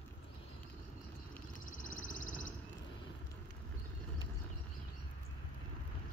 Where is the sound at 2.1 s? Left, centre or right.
Left.